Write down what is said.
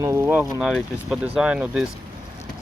Увагу навіть ось по дизайну диск.